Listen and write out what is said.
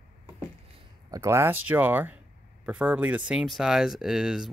A glass jar, preferably the same size as